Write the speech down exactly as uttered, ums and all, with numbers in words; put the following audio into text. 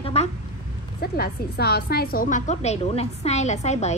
Các bác. Rất là xịn sò, size số mã code đầy đủ này, size là size bảy.